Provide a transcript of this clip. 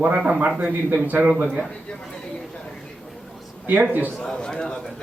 ಹೋರಾಟ ಮಾಡ್ತಾ ಇದ್ದೀವಿ. ಇಂಥ ವಿಚಾರಗಳ ಬಗ್ಗೆ ಹೇಳ್ತೀವಿ ಸರ್.